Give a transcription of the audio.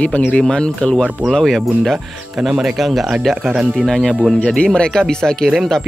Pengiriman keluar pulau ya Bunda, karena mereka nggak ada karantinanya Bun. Jadi mereka bisa kirim tapi